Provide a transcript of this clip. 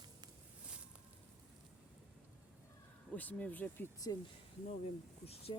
Ось ми вже під цим новим кущем.